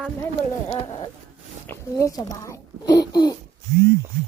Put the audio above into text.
ำให้หมดเลยอ่ะ ไม่สบาย